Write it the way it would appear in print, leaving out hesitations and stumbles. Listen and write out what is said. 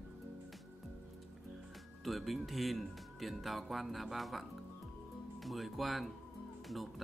Tuổi Bính Thìn, tiền tào quan là 3 vạn 10 quan, nộp.